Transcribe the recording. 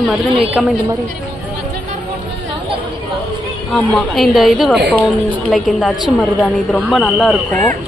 மருதாணி வைக்காமல் இந்த மாதிரி, ஆமாம், இந்த இது வைப்போம், லைக் இந்த அச்சு மருதாணி, இது ரொம்ப நல்லாயிருக்கும்.